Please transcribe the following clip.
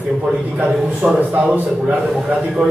Política de un solo Estado secular, democrático.